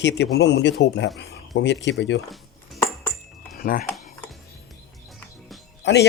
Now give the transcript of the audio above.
คลิปที่ผมลงบน YouTube นะครับ ผมเฮ็ดคลิปไว้อยู่ นะ อันนี้